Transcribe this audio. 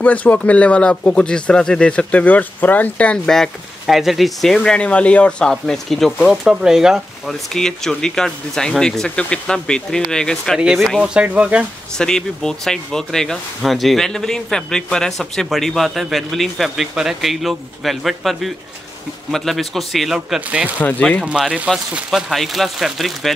Sequence work मिलने वाला आपको कुछ इस तरह से देख सकते हो viewers. Front and back as it is same रहने वाली है और साथ में इसकी जो क्रॉप टॉप रहेगा। और इसकी ये चोली का डिजाइन देख सकते हो कितना बेहतरीन रहेगा इसका। ये भी both side work है सर, ये भी both side work रहेगा। हाँ जी। वेलवलिन फैब्रिक पर है, सबसे बड़ी बात है वेलवलिन फैब्रिक पर है। कई लोग वेलवेट पर भी मतलब इसको सेल आउट करते हैं, बट हमारे पास super high class fabric.